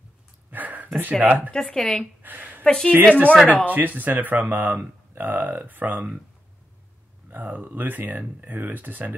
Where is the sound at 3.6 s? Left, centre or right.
Right.